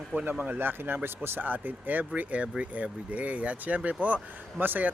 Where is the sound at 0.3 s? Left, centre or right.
Right.